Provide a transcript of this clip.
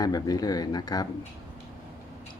แบบนี้เลยนะครับ